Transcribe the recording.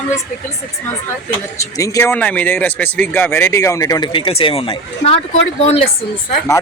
Veg pickle 6 months దాకా తినొచ్చు. ఇంకేమున్నాయి మీ దగ్గర స్పెసిఫిక్గా వెరైటీగా ఉండేటువంటి పికిల్స్ ఏమి ఉన్నాయి? నాటుకోడి బోన్లెస్ ఉంది సార్.